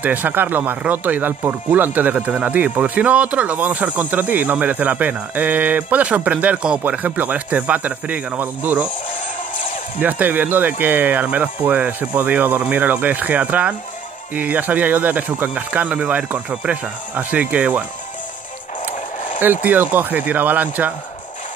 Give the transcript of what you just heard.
Sacarlo más roto y dar por culo antes de que te den a ti, porque si no otros lo van a usar contra ti y no merece la pena. Puede sorprender, como por ejemplo con este Butterfree que no vale un duro. Ya estáis viendo de que al menos pues he podido dormir a lo que es Heatran y ya sabía yo de que su Kangaskhan no me iba a ir con sorpresa. Así que bueno. El tío coge y tira avalancha.